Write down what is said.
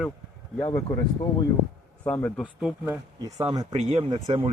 Я використовую саме доступне і саме приємне — це.